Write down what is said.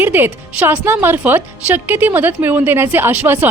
देत शासनामार्फत शक्य ती मदत मिळवून देण्याचे आश्वासन.